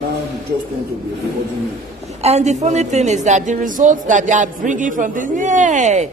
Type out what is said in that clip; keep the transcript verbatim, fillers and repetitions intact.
Now he just want to be recording me. And the funny thing is that the results that they are bringing from this, yeah.